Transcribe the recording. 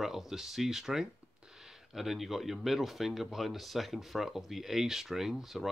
Fret of the C string, and then you got your middle finger behind the second fret of the A string, so right.